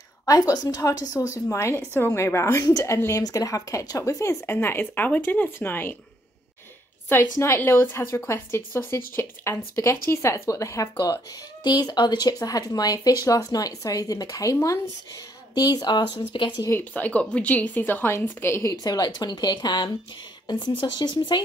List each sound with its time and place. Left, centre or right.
0.2 s speech: left
4.5 s speech: left
7.1 s speech: left
11.6 s speech: left
15.5 s speech: left
16.3 s speech: left
16.9 s speech: centre
18.8 s speech: left